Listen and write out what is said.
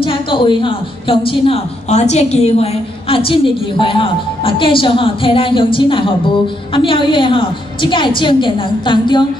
请各位吼乡亲吼，予我这个机会啊，进入议会吼，啊继续吼替咱乡亲来服务。啊，妙月吼，这届政见人当中。